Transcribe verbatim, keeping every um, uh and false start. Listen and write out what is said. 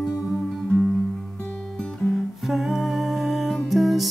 Fantasy.